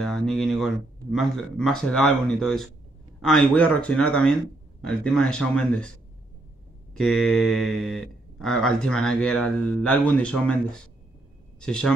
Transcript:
A Nicki Nicole. Más el álbum y todo eso. Ah, y voy a reaccionar también al tema de Shawn Mendes. Que al tema, nada que era al álbum de Shawn Mendes. Se llama.